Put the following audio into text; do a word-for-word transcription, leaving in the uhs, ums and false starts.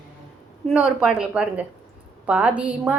இன்னொரு பாடல் பாருங்க. பாதி.